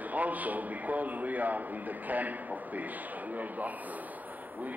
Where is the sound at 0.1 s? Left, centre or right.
Right.